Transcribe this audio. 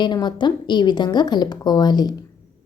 మొత్తం ఈ విధంగా కలుపుకోవాలి.